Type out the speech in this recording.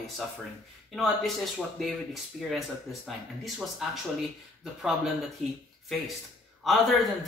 Suffering. You know what? This is what David experienced at this time. And this was actually the problem that he faced. Other than